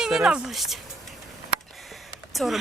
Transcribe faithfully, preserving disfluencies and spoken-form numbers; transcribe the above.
Nie nowość. Co?